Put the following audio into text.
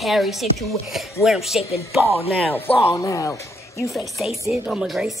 Harry situation where I'm shaping ball now, ball now. You face aces, I'm a grace.